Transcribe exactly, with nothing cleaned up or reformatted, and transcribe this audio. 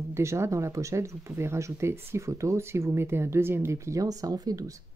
Déjà, dans la pochette, vous pouvez rajouter six photos. Si vous mettez un deuxième dépliant, ça en fait douze.